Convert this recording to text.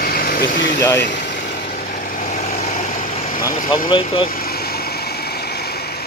বেশি যায়, নাহলে সবগুলোই তো।